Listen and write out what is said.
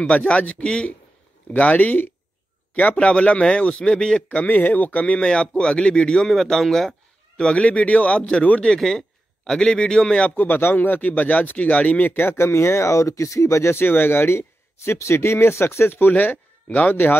बजाज की गाड़ी क्या प्रॉब्लम है, उसमें भी एक कमी है, वो कमी मैं आपको अगली वीडियो में बताऊंगा। तो अगली वीडियो आप ज़रूर देखें। अगली वीडियो में आपको बताऊंगा कि बजाज की गाड़ी में क्या कमी है और किसकी वजह से वह गाड़ी सिर्फ सिटी में सक्सेसफुल है, गांव देहात।